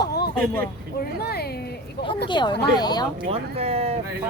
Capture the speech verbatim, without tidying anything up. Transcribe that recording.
어, 뭐야. 얼마에 이거? 한 개 얼마예요? One pair.